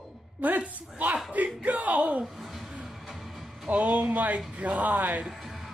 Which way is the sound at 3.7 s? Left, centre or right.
Right.